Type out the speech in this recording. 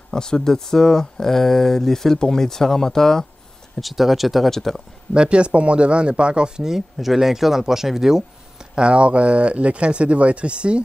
Ensuite de ça, les fils pour mes différents moteurs, etc., etc., etc. Ma pièce pour mon devant n'est pas encore finie. Je vais l'inclure dans la prochaine vidéo. Alors, l'écran LCD va être ici.